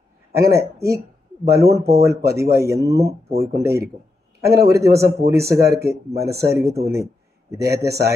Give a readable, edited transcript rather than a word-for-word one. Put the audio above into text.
അങ്ങനെ ഈ ബലൂൺ പോവൽ പതിവായി എന്നും പോയിക്കൊണ്ടേയിരിക്കും. അങ്ങനെ ഒരു ദിവസം പോലീസുകാർക്ക് മനസ്സലിവ് തോന്നി ഇദ്ദേഹത്തെ.